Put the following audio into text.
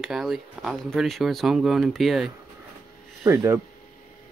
Cali. I'm pretty sure it's homegrown in PA. Pretty dope.